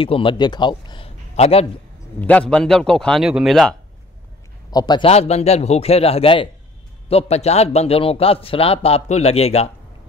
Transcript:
को मत दिखाओ। अगर 10 बंदर को खाने को मिला और 50 बंदर भूखे रह गए तो 50 बंदरों का श्राप आपको लगेगा।